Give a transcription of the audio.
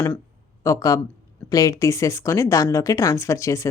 మనం ఒక ప్లేట్ తీసేసుకొని దానిలోకి ట్రాన్స్ఫర్ చేసేసుకోవాలి.